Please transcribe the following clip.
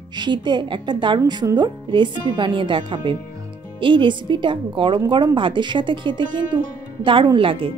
শীতে একটা দারুণ সুন্দর রেসিপি বানিয়ে দেখাবে। এই রেসিপিটা গরম গরম ভাতের সাথে খেতে কিন্তু দারুণ লাগে।